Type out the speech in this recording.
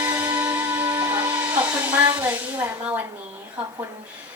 ขอบคุณมากเลยที่แวะมาวันนี้ ขอบคุณ